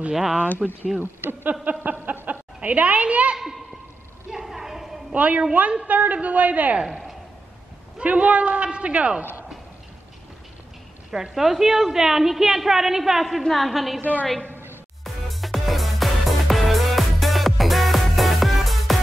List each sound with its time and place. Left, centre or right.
0.1 s a woman's voice: centre
1.0 s speech: right
1.5 s a sound: right
2.2 s a woman's voice: right
4.3 s a sound: centre
5.1 s a man's voice: right
8.0 s a man's voice: right
11.3 s a woman's voice: centre
14.4 s a sound: right
15.4 s music: centre